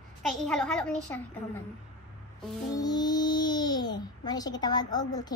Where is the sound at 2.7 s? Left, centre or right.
Centre.